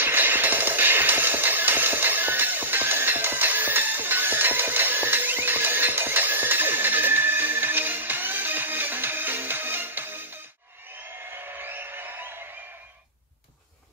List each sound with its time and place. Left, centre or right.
0.0 s music: right
11.4 s music: right